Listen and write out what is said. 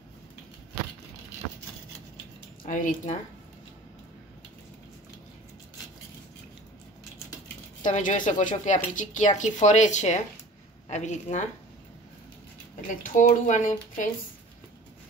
આવી રીતના તમે જોઈ શકો છો કે આપણી ચીક્કી આખી ફરે છે આવી રીતના. એટલે થોડું આને ફ્રેન્ડ્સ.